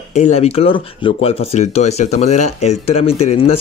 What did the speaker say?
en la bicolor, lo cual facilitó de cierta manera el trámite de